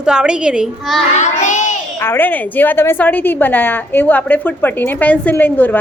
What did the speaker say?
તો આવડી કે નહીં? આવડે ને? જેવા તમે સળીથી બનાવ્યા એવું આપણે ફૂટપટ્ટીને પેન્સિલ લઈને દોરવા.